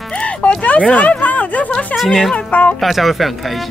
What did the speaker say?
我就说包，我就说下面会包。大家会非常开心。